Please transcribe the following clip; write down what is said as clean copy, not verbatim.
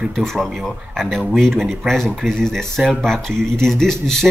Crypto from you, and then wait when the price increases, they sell back to you. It is this the same.